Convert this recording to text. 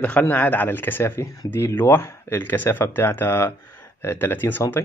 دخلنا عاد على الكثافة دي، اللوح الكثافة بتاعتها 30 سنتي.